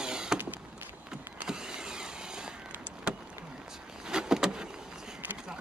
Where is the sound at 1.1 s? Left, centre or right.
Centre.